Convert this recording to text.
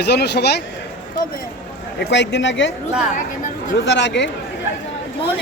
জনসভায় কবে? কয়েকদিন আগে, রোজার আগে।